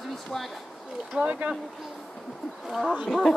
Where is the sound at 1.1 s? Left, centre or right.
Right.